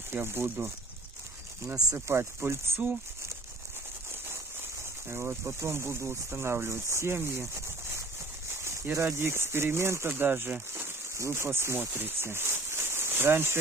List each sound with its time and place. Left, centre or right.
0.1 s speech: right
2.0 s speech: right
5.0 s speech: right